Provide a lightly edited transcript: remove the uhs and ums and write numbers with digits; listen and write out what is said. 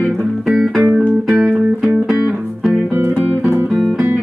(no speech)